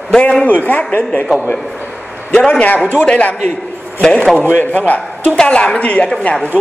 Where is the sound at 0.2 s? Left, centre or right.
Left.